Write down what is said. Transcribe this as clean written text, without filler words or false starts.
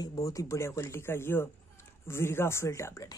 बहुत ही बढ़िया क्वालिटी का यह विरगाफिल टैबलेट है।